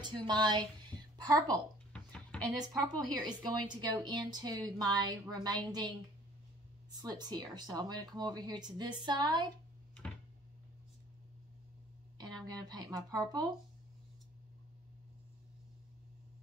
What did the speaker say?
To my purple. And this purple here is going to go into my remaining slips here. So I'm going to come over here to this side and I'm going to paint my purple.